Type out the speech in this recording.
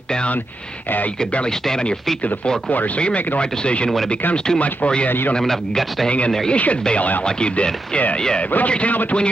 Down. You could barely stand on your feet through the 4 quarters. So you're making the right decision. When it becomes too much for you and you don't have enough guts to hang in there, you should bail out like you did. Yeah. Put your tail between your